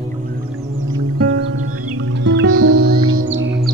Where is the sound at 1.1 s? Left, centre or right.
Right.